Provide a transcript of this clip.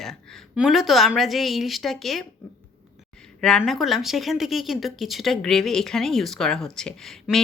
মূলত আমরা যে ইলিশটাকে রান্না করলাম সেখান থেকেই কিন্তু কিছুটা গ্রেভি এখানে ইউজ করা হচ্ছে।